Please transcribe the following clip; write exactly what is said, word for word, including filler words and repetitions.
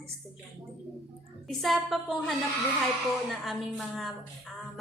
Estudyante. Isa pa pong hanap buhay po ng aming mga ah,